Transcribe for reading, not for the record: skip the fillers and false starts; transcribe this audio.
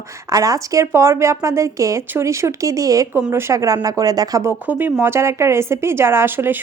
আর আজকের পর্বে আপনাদেরকে ছুরি শুটকি দিয়ে কুমড়ো শাক রান্না করে দেখাবো। খুবই মজার একটা রেসিপি, যারা আসলে।